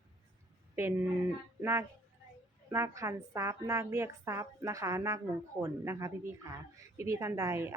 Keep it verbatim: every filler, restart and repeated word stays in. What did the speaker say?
เป็น นาค นาคพันทรัพย์ นาคเรียกทรัพย์นะคะ นาคมงคลนะคะพี่ๆค่ะพี่ๆท่านใด